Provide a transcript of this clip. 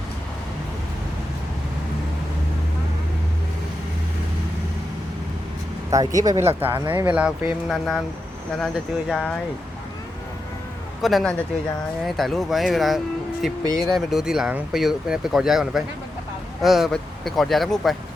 ถ่ายคลิปไปเป็นหลักฐานนะเวลาเฟรมนานๆนานๆจะเจอยาย ก็นานๆจะเจอยายให้ถ่ายรูปไว้เวลา10 ปีได้มาดูทีหลังไปอยู่ไปกอดยายก่อนไป เออไปกอดยายสักรูปไป